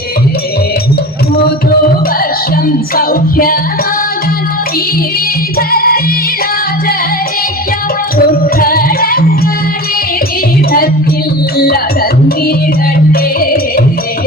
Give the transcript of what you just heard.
പുതുവർഷം സൗഖ്യമാകാൻ ഈ വിധത്തിലാചരിക്കാം. ദുർഘടങ്ങളീ വിധത്തിൽ അകന്നിടട്ടെ.